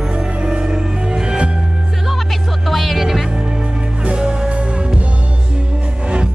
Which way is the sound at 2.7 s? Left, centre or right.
Centre.